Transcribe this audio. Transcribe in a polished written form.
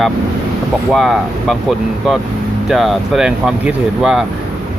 ครับเขาบอกว่าบางคนก็จะแสดงความคิดเห็นว่า